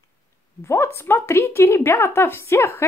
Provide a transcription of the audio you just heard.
Вот смотрите, ребята, всех.